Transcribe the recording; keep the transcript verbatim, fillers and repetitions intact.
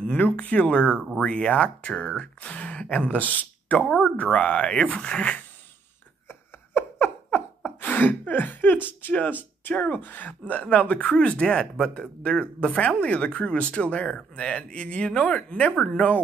Nuclear reactor and the star drive. It's just terrible. Now, the crew's dead, but the, the family of the crew is still there. And you know, never know.